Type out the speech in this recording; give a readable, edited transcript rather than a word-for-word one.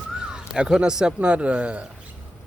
এখন আছে আপনার।